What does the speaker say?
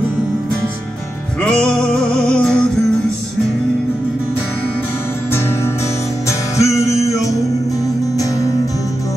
Flow to the sea, to the open.